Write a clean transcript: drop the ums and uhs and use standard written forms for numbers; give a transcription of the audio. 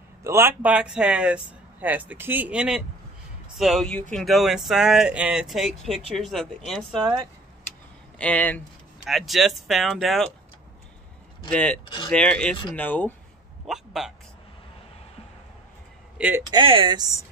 The lockbox has the key in it, so you can go inside and take pictures of the inside. And I just found out that there is no lockbox. It asks